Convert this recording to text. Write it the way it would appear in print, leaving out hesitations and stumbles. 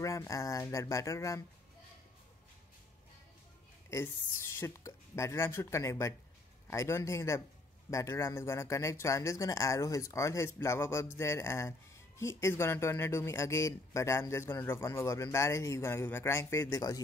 Ram, and that Battle Ram should connect, but I don't think that Battle Ram is gonna connect. So I'm just gonna arrow all his lava pups there, and he is gonna tornado me again. But I'm just gonna drop one more Goblin Barrel. He's gonna give me a crying face because he